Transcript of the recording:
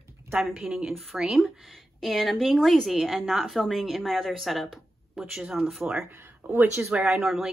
diamond painting in frame, and I'm being lazy and not filming in my other setup, which is on the floor, which is where I normally